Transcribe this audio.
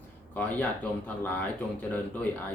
ขอให้ญาติโยมทั้งหลายจงเจริญด้วยอา